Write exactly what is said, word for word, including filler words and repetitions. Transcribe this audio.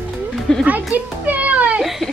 I can feel it.